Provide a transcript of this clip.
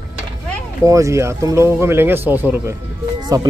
पहुंच गया। तुम लोगों को मिलेंगे 100-100 रुपये। सपने।